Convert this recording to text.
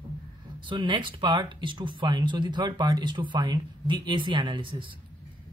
So next part is to find, so the third part is to find the AC analysis.